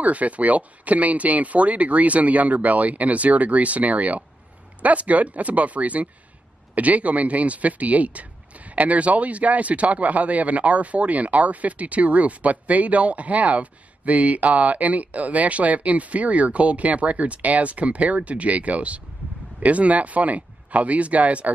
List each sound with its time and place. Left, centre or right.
0.0 s speech: right